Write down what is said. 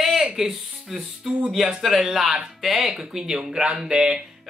Che studia storia dell'arte, ecco, e quindi è un grande